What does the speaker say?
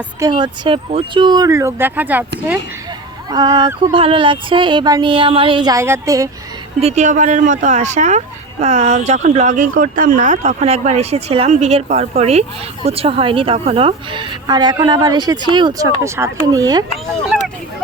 আজকে হচ্ছে প্রচুর লোক দেখা যাচ্ছে, খুব ভালো লাগছে। এবার নিয়ে আমার এই জায়গাতে দ্বিতীয়বারের মতো আসা। যখন ব্লগিং করতাম না তখন একবার এসেছিলাম, বিয়ের পরপরই, উৎসব হয়নি তখনও। আর এখন আবার এসেছি উৎসবকে সাথে নিয়ে।